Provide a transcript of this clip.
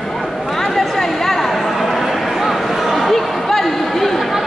ما عندها شيء، يلعب. يديك قبل يديك.